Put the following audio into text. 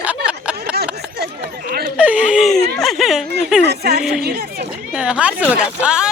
ಹಾರಿಸುವಾಗ.